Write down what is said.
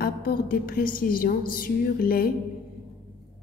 Apporte des précisions sur les.